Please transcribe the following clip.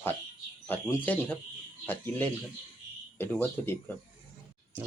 ผัดวุ้นเส้นครับ ผัดกินเล่นครับ ไปดูวัตถุดิบครับ